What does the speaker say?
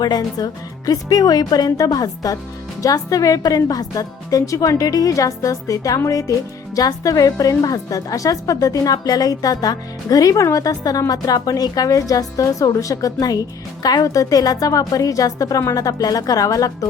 वड्यांचं crispy होईपर्यंत भाजतात, जास्त वेळपर्यंत भाजतात. त्यांची क्वांटिटीही जास्त असते, त्यामुळे ते जास्त वेळपर्यंत भाजतात. अशाच पद्धतीने आपल्याला इथं आता घरी बनवत असताना मात्र आपण एका वेळेस जास्त सोडू शकत नाही. काय होतं, तेलाचा वापरही जास्त प्रमाणात आपल्याला करावा लागतो.